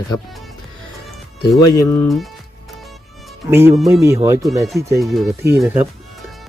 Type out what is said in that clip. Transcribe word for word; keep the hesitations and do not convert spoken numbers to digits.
นะครับ ถือว่ายัง มีไม่มีหอยตัวไหนที่จะอยู่กับที่นะครับ